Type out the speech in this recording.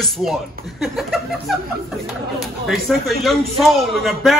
This one. They sent a young soul in a bag.